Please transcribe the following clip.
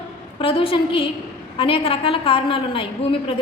ప్రదూషణకి అనేక రకాల కారణాలు ఉన్నాయి. భూమి.